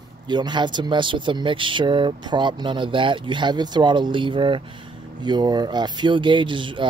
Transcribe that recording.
You don't have to mess with the mixture, prop, none of that. You have your throttle lever. Your fuel gauge is